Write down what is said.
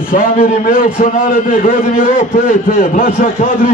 Samir i Melco naredne godine opet, braća Kadri.